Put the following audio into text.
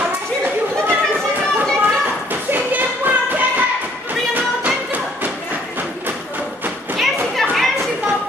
Look at her, she's all decked up. She get one, for being all decked up. And she got.